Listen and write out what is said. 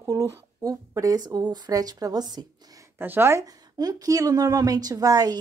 O preço, o frete pra você, tá joia? 1 quilo normalmente vai